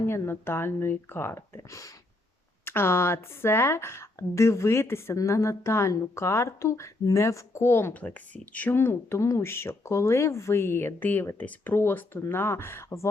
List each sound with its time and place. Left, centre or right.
0.0 s speech: left
8.0 s speech: centre; by 13.1 s left